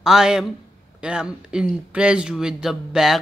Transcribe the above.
I am impressed with the back.